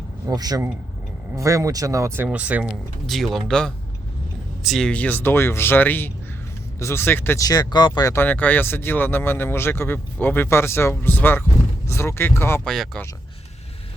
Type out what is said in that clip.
В общем, вимучена оцим усім ділом, да? Цією їздою в жарі. З усіх тече, капає. Таня каже, я сиділа, на мене мужик обіперся зверху, з руки капає, каже.